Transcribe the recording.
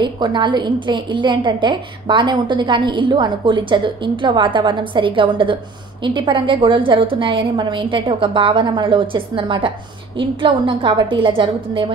కొన్నాళ్ళు ఇల్లు ఏంటంటే బాగానే ఉంటుంది, కానీ ఇల్లు అనుకూలించదు, ఇంట్లో వాతావరణం సరిగ్గా ఉండదు, ఇంటి పరంగా గొడవలు జరుగుతున్నాయని మనం ఏంటంటే ఒక భావన మనలో వచ్చేస్తుందన్నమాట. ఇంట్లో ఉన్నాం కాబట్టి ఇలా జరుగుతుందేమో.